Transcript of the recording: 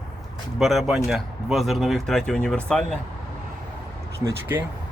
Барабання два зернових, третє універсальне. Шнички.